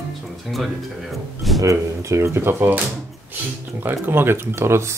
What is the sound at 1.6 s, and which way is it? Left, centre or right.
Speech, right.